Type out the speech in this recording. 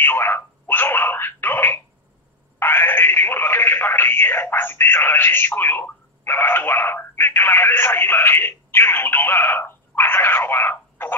Ye wana ozomona, donc elingi oloba quelque part ke ye asi désengagé sikoyo na bato wana. Mais malgré ça, yeba ke Diomi Ndongala aza kaka wana. Pourquoi?